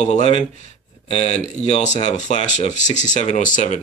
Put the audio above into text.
11, and you also have a flash of 6707.